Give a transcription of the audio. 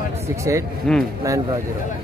68950.